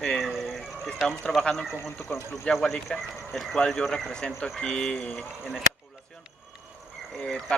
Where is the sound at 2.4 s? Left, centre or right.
Centre.